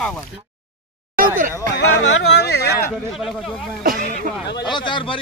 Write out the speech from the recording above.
હાલો ચાર.